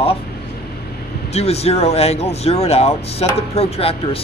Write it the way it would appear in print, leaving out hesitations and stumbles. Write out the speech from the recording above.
Off, do a zero angle, zero it out, set the protractor.